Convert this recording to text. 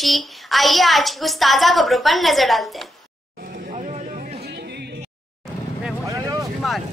आइए आज की कुछ ताज़ा खबरों पर नजर डालते हैं। मैं हूं श्रीमान।